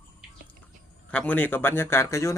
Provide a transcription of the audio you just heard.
ครับมื้อนี้ก็บรรยากาศก็อยู่